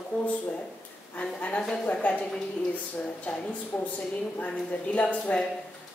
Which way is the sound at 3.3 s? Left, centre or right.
Left.